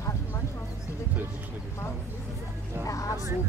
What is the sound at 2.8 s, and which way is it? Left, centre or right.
Speech, left.